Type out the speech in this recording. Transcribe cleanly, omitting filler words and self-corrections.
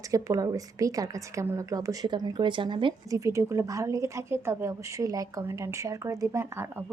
আজকে পোলাও রেসিপি কার কাছে কেমন লাগলো অবশ্যই কমেন্ট করে জানাবেন। যদি ভিডিওগুলো ভালো লেগে থাকে তবে অবশ্যই like, comment and share করে দিবেন। আর।